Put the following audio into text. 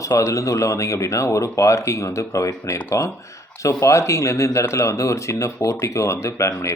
So அதுலேருந்து உள்ளே வந்தீங்க அப்படின்னா ஒரு பார்க்கிங் வந்து ப்ரொவைட் பண்ணியிருக்கோம். ஸோ பார்க்கிங்லேருந்து இந்த இடத்துல வந்து ஒரு சின்ன போர்ட்டிக்கோ வந்து பிளான் பண்ணியிருக்கோம்.